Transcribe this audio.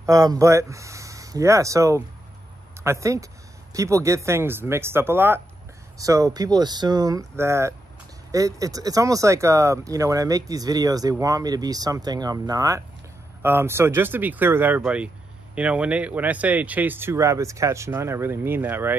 But yeah, so I think people get things mixed up a lot. So people assume that it's almost like, you know, when I make these videos, they want me to be something I'm not. So just to be clear with everybody, you know, when I say chase two rabbits, catch none, I really mean that, right?